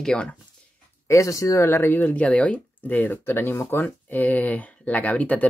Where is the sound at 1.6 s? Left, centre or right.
Left.